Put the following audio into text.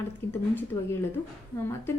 ಮಾಡೋದಕ್ಕಿಂತ ಮುಂಚಿತವಾಗಿ ಹೇಳೋದು. ಮತ್ತು.